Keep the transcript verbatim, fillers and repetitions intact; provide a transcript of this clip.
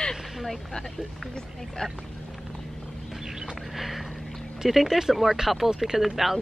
I like that. Just like up. Do you think there's some more couples because it's Valentine's?